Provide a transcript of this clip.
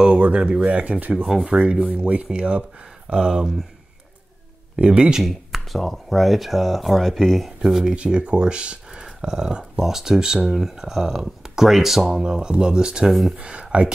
We're going to be reacting to Homefree doing Wake Me Up. The Avicii song, right? R.I.P. to Avicii, of course. Lost too soon. Great song, though. I love this tune.